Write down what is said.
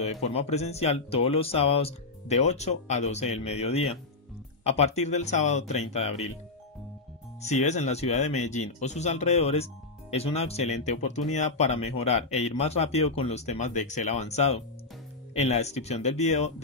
De forma presencial todos los sábados de 8 a 12 del mediodía, a partir del sábado 30 de abril. Si vives en la ciudad de Medellín o sus alrededores, es una excelente oportunidad para mejorar e ir más rápido con los temas de Excel avanzado. En la descripción del video.